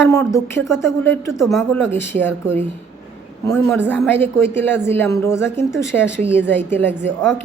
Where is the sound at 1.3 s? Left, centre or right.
Centre.